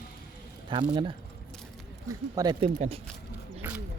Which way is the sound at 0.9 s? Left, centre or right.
Centre.